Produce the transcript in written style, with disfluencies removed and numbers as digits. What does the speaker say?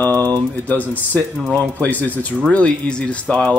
It doesn't sit in wrong places. It's really easy to style.